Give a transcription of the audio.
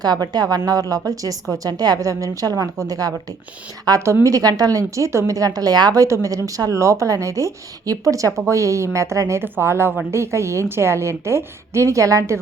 కాబట్టి ఆ 1 అవర్ లోపల చేసుకోవచ్చు. అంటే 59 నిమిషాలు మనకు ఉంది కాబట్టి ఆ 9 గంటల నుంచి 9 గంటల 59 నిమిషాల లోపల అనేది ఇప్పుడు చెప్పబోయే ఈ మెథడ్ అనేది ఫాలో అవ్వండి. ఇక ఏం చేయాలి అంటే దీనికి ఎలాంటి